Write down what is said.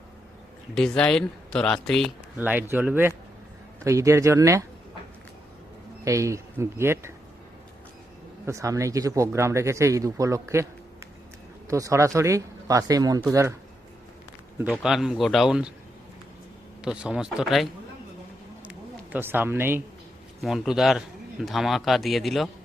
Design. তো রাত্রি light জ্বলবে। তো ঈদের জন্যে এই গেট। তো সামনেই কিছু প্রোগ্রাম রেখেছে ঈদ উপলক্ষে। তো সরাসরি পাশেই মন্টুদার দোকান, গোডাউন, তো সমস্তটাই। তো সামনেই মন্টুদার ধামাকা দিয়ে দিল।